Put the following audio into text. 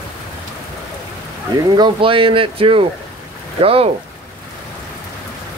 You can go play in it too. Go.